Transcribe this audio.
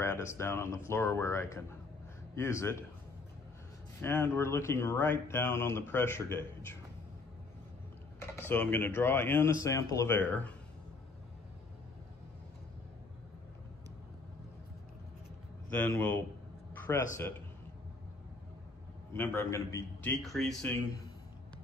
Apparatus down on the floor where I can use it. And we're looking right down on the pressure gauge. So I'm going to draw in a sample of air. Then we'll press it. Remember, I'm going to be decreasing.